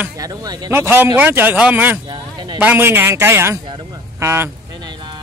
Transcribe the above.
Dạ đúng rồi. Nó thơm quá trời thơm ha. Dạ, cái này 30.000 cây hả? Dạ đúng rồi. À. Cái này là.